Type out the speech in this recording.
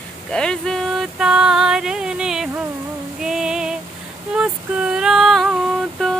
कर्ज उतारने होंगे। मुस्कुराऊं तो।